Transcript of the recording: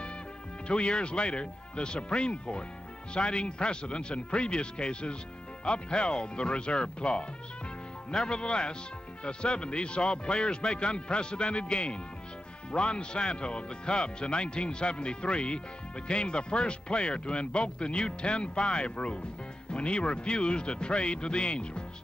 2 years later, the Supreme Court, citing precedents in previous cases, upheld the reserve clause. Nevertheless, the 70s saw players make unprecedented gains. Ron Santo of the Cubs in 1973 became the first player to invoke the new 10-5 rule when he refused a trade to the Angels.